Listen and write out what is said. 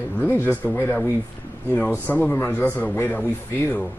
Really just the way that we, you know, some of them are just the way that we feel.